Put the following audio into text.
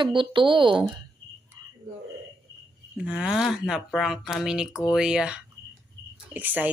Buto. Na-prank kami ni Kuya. Excited.